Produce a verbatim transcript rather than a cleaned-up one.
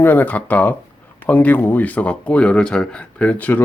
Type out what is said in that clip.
측면에 각각 환기구 있어갖고 열을 잘 배출을.